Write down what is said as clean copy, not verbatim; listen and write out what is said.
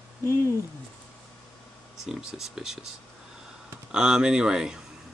Seems suspicious. Anyway.